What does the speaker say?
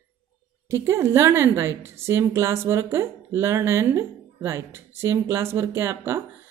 ठीक है। Learn and write, same class work, learn and write. Same class work क्या है आपका?